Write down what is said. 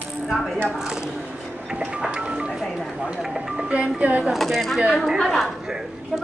Cho em chơi coi, cho em chơi.